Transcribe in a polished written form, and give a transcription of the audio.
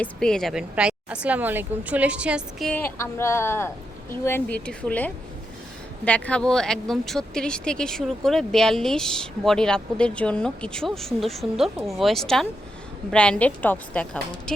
পেয়ে যাবেন প্রায়। আসসালামু আলাইকুম, চলে এসেছি আজকে আমরা ইউএন বিউটিফুলে। দেখাবো একদম 36 থেকে শুরু করে 42 বডির আপুদের জন্য কিছু সুন্দর সুন্দর western branded tops দেখাবো, ঠিক।